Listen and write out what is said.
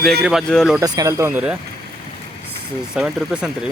ಬೇಕ್ರಿ ಬಾಜು lotus candle ತೊಗೊಂಡ್ರಿ, 70 ರುಪೀಸ್ ಅಂತ ರೀ.